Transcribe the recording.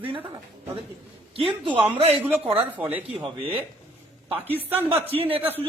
দিই না তারা তাদেরকে। কিন্তু আমরা এগুলো করার ফলে কি হবে, পাকিস্তান বা চীন এটা সুযোগ।